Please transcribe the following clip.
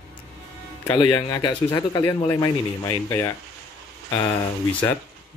Kalau yang agak susah tuh kalian mulai main ini, main kayak wizard.